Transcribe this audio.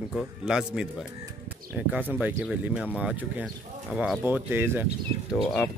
उनको लाजमी दबाएँ। कासिम भाई के हवेली में हम आ चुके हैं। हवा बहुत तेज़ है तो आप।